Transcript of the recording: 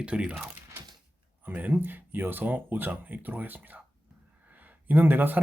되리라. 아멘. 이어서 5장 읽도록 하겠습니다. 이는 내가